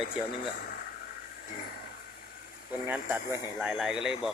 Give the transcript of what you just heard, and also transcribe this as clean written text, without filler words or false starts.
เที่ยวหนึ่งแล้ว คนงานตัดไว้ให้หลายๆ ก็เลยบอก